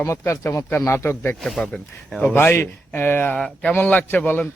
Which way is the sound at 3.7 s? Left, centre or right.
Left.